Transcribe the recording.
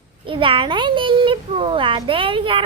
ഇതാണ് ലില്ലിപ്പൂ. അതേ എനിക്ക്.